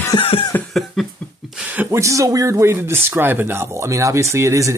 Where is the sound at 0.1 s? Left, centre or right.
Left.